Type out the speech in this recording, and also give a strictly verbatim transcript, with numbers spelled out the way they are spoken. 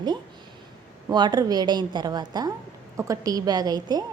Water వేడైన తర్వాత ఒక టీ బ్యాగ్ అయితే.